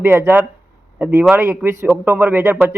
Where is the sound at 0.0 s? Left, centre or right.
Right.